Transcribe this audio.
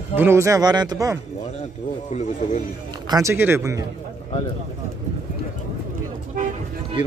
Buni o'zi ham varianti bormi? Varianti bor, puli bo'lsa bo'ldi. Qancha kerak bunga? Hali.